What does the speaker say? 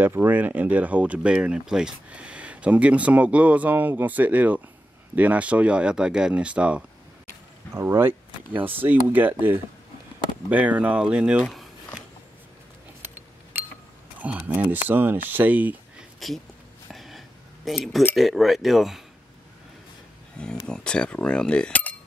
Tap around it, and that'll hold your bearing in place. So I'm getting some more gloves on. We're gonna set that up. Then I show y'all after I got it installed. All right, y'all see we got the bearing all in there. Oh man, the sun is shade. Keep. Then you put that right there. And we're gonna tap around that.